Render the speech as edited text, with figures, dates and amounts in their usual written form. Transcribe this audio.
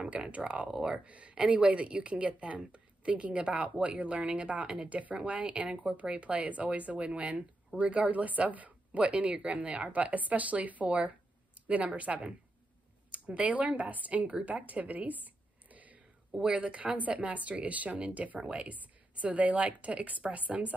I'm going to draw, or any way that you can get them thinking about what you're learning about in a different way and incorporate play is always a win-win, regardless of what Enneagram they are, but especially for the number 7. They learn best in group activities where the concept mastery is shown in different ways. So they like to express themselves.